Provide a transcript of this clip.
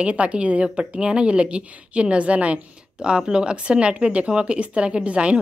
ताकि ये जो पट्टियाँ हैं ना ये लगी ये नज़र आए। तो आप लोग अक्सर नेट पे देखा होगा कि इस तरह के डिज़ाइन।